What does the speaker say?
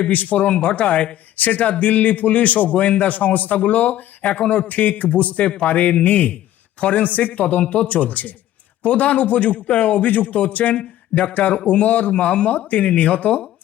বিস্ফোরণ ঘটায় সেটা দিল্লি পুলিশ ও গোয়েন্দা সংস্থাগুলো এখনো ঠিক বুঝতে পারেনি। ফরেন্সিক তদন্ত চলছে। প্রধান অভিযুক্ত হচ্ছেন ডক্টর উমর মোহাম্মদ, তিনি নিহত।